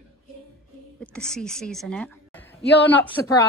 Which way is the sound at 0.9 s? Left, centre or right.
Centre.